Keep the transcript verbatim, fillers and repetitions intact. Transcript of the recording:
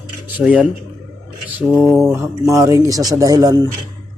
So yan. So maaaring isa sa dahilan.